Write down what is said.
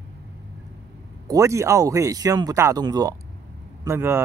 国际奥委会宣布大动作，那个。